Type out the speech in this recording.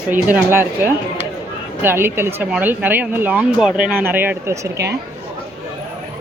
So இது நல்லா இருக்குது. இது அள்ளி தெளித்த மாடல். நிறைய வந்து லாங் பார்டரே நான் நிறையா எடுத்து வச்சுருக்கேன்.